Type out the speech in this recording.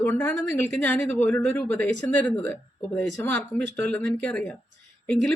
അതുകൊണ്ടാണ് നിങ്ങൾക്ക് ഞാൻ ഇതുപോലുള്ളൊരു ഉപദേശം തരുന്നത്. ഉപദേശം ആർക്കും ഇഷ്ടമല്ലെന്ന് എനിക്കറിയാം. എങ്കിലും.